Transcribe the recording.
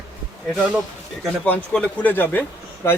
এটা হলো এখানে পাঞ্চ করলে খুলে যাবে। প্রাইস।